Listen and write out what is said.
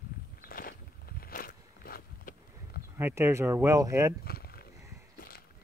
Right there's our wellhead.